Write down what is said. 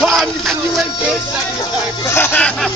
You win, bitch.